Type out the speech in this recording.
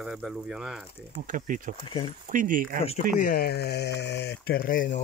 Avrebbe alluvionati. Ho capito. Perché quindi questo qui è terreno.